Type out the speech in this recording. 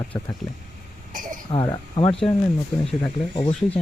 বাচ্চা থাকলে। আর আমার চ্যানেলে নতুন এসে থাকলে অবশ্যই।